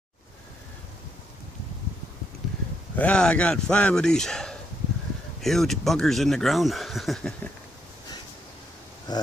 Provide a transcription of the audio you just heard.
Well, I got 5 of these huge buggers in the ground.